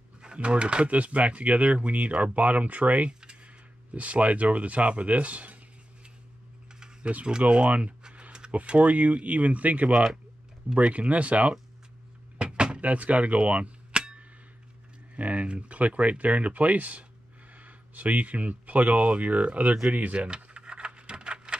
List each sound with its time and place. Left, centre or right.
0.4 s speech: right
0.8 s speech: right
3.1 s tick-tock: right
3.9 s speech: right
7.0 s speech: right
7.2 s speech: right
12.4 s door: right
12.8 s speech: right
13.4 s arrow: right
15.1 s speech: right
15.8 s speech: right
20.2 s a sound: right